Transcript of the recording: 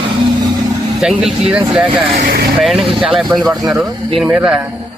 Jungle clearance లేక ప్రయాణికులు చాలా ఇబ్బంది పడుతున్నారు. దీని మీద